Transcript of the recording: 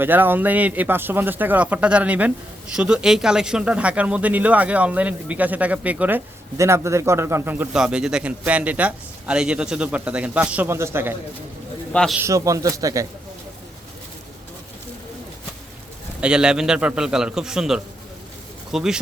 যারা অনলাইনে এই 550 টাকার অফারটা যারা নেবেন, শুধু এই কালেকশনটা ঢাকার মধ্যে নিলেও আগে অনলাইনে বিকাশে টাকা পে করে দেন আপনাদেরকে অর্ডার কনফার্ম করতে হবে। এই যে দেখেন প্যান্ট এটা, আর এই যেটা হচ্ছে দোপাট্টা, দেখেন 550 টাকায়, 550 টাকায়। এই যে lavender purple colour, খুব সুন্দর, খুবই।